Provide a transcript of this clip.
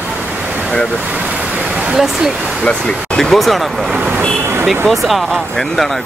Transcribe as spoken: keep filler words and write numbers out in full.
അതിനകത്ത്? Leslie. Leslie. Big boss കാണാറുണ്ടോ? Big boss ആ ആ. എന്താണ്?